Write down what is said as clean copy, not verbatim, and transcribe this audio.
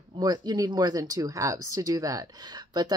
You need more than two halves to do that. But